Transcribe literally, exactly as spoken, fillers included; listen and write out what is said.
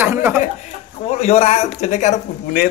Kok. Ya ora jenenge karo bumbune.